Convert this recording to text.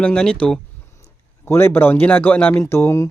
Na nito, kulay brown, ginagawa namin tong